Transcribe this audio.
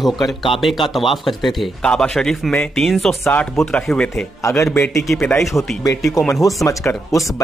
होकर काबे का तवाफ करते थे। काबा शरीफ में 360 बुत रखे हुए थे। अगर बेटी की पैदाइश होती, बेटी को मनहूस समझकर उस